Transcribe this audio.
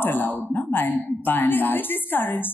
Allowed, no? By and large. Discouraged.